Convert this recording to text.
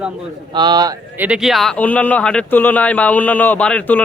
এটা কি অন্যান্য হাটের তুলনায় বা অন্যান্য বারের তুলনায়?